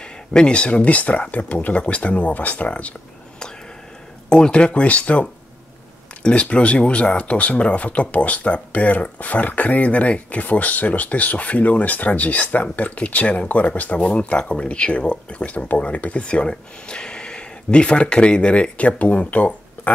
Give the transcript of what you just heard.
Venissero distratte appunto da questa nuova strage. Oltre a questo, l'esplosivo usato sembrava fatto apposta per far credere che fosse lo stesso filone stragista, perché c'era ancora questa volontà, come dicevo, e questa è un po' una ripetizione, di far credere che appunto